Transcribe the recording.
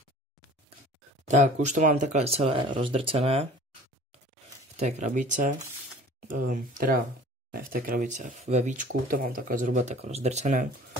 Tak, už to mám takhle celé rozdrcené v té krabice, teda ne v té krabice, ve víčku to mám takhle zhruba tak rozdrcené.